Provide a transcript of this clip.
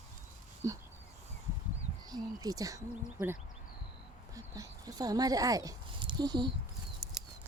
มองพี่จ้ะ โอ้ พุ่นน่ะ ไปไป ไปฝ่ามาเด้ออ้าย